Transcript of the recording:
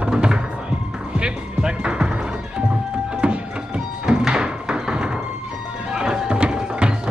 Okej, tak.